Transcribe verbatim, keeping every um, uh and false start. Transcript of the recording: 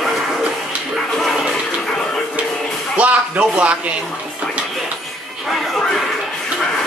Block, no blocking.